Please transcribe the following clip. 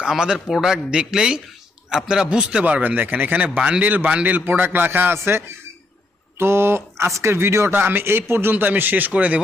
আমাদের প্রোডাক্ট দেখলেই আপনারা বুঝতে পারবেন। দেখেন এখানে bundle bundle product রাখা আছে। তো আজকের ভিডিওটা আমি এই পর্যন্ত আমি শেষ করে দেব।